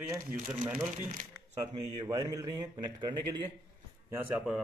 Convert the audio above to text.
रही है user manual की, साथ में ये वायर मिल रही है कनेक्ट करने के लिए। यहाँ से आप।